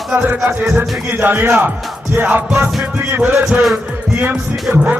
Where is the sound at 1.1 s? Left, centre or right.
Right.